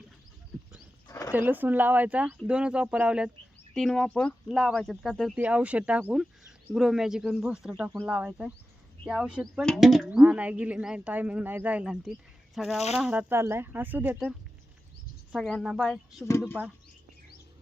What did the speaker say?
ते लसूण लावायचा, दोनच वापर लावल्यात, तीन वापर लावायच्यात का तर ती औषध टाकून ग्रो मॅजिक आणि भस्त्र टाकून लावायचं आहे. ते औषध पण आणाय गेली नाही, टायमिंग नाही जायला आणि ती सगळा राहडा चाललाय. असू दे तर सगळ्यांना बाय, शुभ दुपार.